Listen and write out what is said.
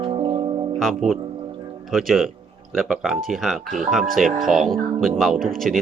ห้ามพูด เพ้อเจ้อและประการที่ 5 คือห้ามเสพของมึนเมาทุกชนิด